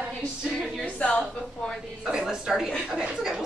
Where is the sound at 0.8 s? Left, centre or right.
Left.